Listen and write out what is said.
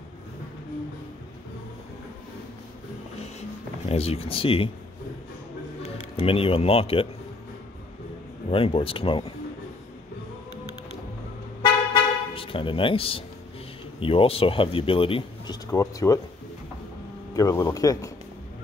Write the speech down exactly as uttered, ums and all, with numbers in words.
As you can see, the minute you unlock it, the running boards come out, which is kinda nice. You also have the ability just to go up to it, give it a little kick,